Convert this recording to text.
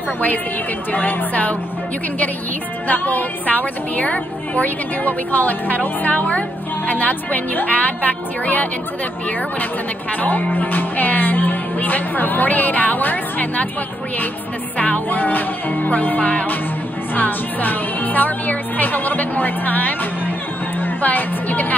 Different ways that you can do it. So you can get a yeast that will sour the beer, or you can do what we call a kettle sour, and that's when you add bacteria into the beer when it's in the kettle and leave it for 48 hours, and that's what creates the sour profile. So sour beers take a little bit more time, but you can